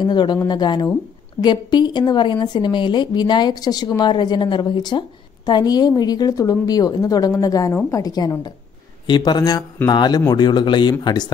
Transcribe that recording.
എന്ന് തുടങ്ങുന്ന ഗാനവും ഗപ്പി എന്ന് പറയുന്ന സിനിമയിലെ വിനായക് ശശികുമാർ രചന നിർവഹിച്ച തനിയെ മിഴികൾ തുളുമ്പിയോ എന്ന് തുടങ്ങുന്ന ഗാനവും പഠിക്കാനുണ്ട്. ഈ പറഞ്ഞ നാല് മൊഡ്യൂളുകളെയും.